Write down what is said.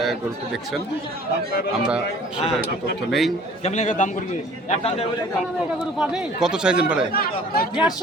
গরুটি দেখছেন, আমরা সেটার একটু তথ্য নেই। কেমন দাম করবি? কত চাইছেন পারে?